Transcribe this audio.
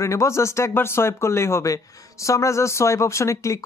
নেব, জাস্ট একবার সোয়াইপ করলেই হবে। সো আমরা জাস্ট সোয়াইপ অপশনে ক্লিক।